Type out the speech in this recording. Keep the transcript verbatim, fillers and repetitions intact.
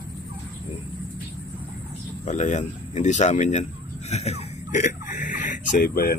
Pala yan. Hindi sa amin yan. Sa iba yan.